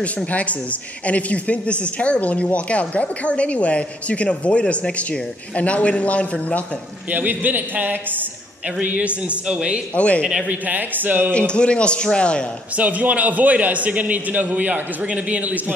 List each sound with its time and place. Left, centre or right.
0.3 s speech: left
7.1 s a man's voice: right
8.8 s a man's voice: right
9.9 s speech: left
10.5 s a man's voice: right
11.3 s speech: left
12.7 s a man's voice: right